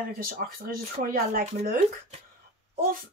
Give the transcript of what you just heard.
Ergens achter? Is het gewoon, ja, lijkt me leuk? Of